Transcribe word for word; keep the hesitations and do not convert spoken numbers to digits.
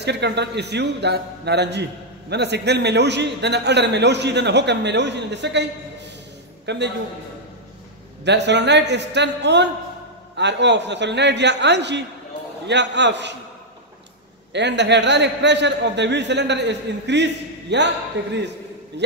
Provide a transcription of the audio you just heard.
Skid control E C U دا نارنجي دنه سیګنل ملو شي، دنه order ملو شي، دنه حکم ملو شي، نو څه کوي؟ کوم دی جو the solenoid is turned on or off. The solenoid یا on شي یا off شي، and the hydraulic pressure of the wheel cylinder is increased یا decreased.